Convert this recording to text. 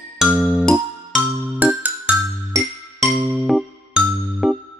(no speech)